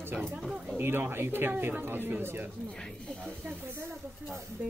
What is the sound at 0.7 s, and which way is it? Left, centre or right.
Speech, right.